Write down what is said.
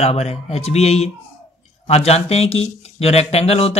बराबर है, एच भी यही है। आप जानते हैं कि जो रेक्टेंगल होता